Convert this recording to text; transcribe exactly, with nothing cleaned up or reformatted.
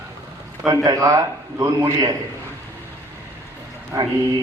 पण त्याला दोन मुली आहेत आणि.